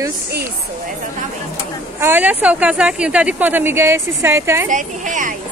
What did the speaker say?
Isso, exatamente. Olha só o casaquinho, tá de quanto, amiga? Esse set é? R$ 7.